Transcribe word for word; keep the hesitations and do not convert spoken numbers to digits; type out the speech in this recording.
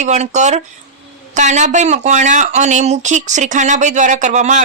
વણકર, કાનાભાઈ મકવાણા અને મુખી શ્રી ખાનાભાઈ દ્વારા કરવામાં.